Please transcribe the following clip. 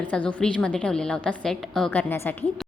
जो फ्रीजमध्ये ठेवलेला होता सेट करण्यासाठी.